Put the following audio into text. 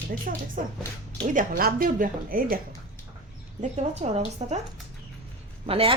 দেখছো দেখছো, ওই দেখো লাফ দিয়ে উঠবে এখন। এই দেখো, দেখতে পাচ্ছ ওর অবস্থাটা? মানে।